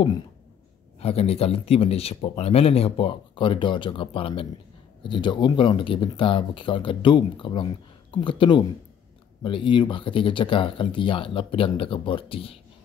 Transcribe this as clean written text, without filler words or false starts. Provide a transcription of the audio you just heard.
Um ha kane ka lynti ban leit shapoh Parliament lane hapoh corridor jong ka Parliament. Ka jingjaw um ka long da ki bynta ba ki ka dome kaba long kum ka tnum. Ba la ïohi ruh ba ha katei ka jaka ka lynti ïaid la pdiang da ka borti.